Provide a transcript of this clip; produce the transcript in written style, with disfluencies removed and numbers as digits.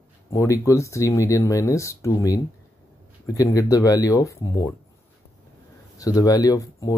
Mode equals 3 median minus 2 mean. We can get the value of mode. So the value of mode